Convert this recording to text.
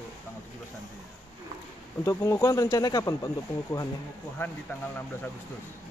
Tanggal 17 nanti. Untuk pengukuhan rencana kapan, Pak, untuk pengukuhannya? Pengukuhan di tanggal 16 Agustus.